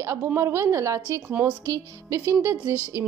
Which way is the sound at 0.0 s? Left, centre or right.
Right.